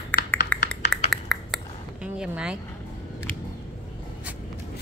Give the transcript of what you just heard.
Ăn giùm mày.